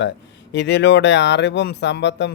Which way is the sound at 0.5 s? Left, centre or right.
Left.